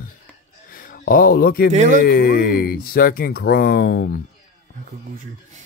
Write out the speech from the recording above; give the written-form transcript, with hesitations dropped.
Oh, look at me. Second chrome. Gucci.